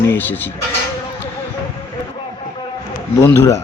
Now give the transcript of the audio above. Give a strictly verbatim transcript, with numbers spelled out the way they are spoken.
নিয়ে এসেছি। বন্ধুরা।